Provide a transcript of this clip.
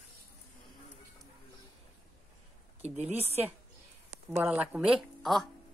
Que delícia. Bora lá comer? Ó.